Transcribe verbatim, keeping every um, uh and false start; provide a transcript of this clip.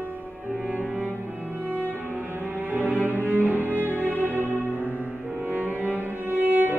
(no speech)